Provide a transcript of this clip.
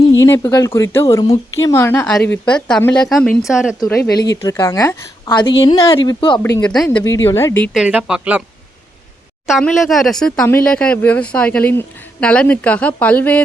இணைப்புகள் குறித்து ஒரு முக்கியமான அறிவிப்பை தமிழக மின்சாரத்துறை வெளியிட்டிருக்காங்க. அது என்ன அறிவிப்பு அப்படிங்கிறத இந்த வீடியோவில் டீட்டெயில்டாக பார்க்கலாம். தமிழக அரசு தமிழக விவசாயிகளின் நலனுக்காக பல்வேறு